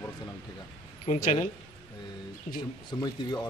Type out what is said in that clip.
Channel থেকে। কোন channel? এই সময় টিভি।